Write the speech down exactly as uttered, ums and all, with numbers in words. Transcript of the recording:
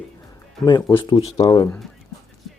Ми ось тут ставимо.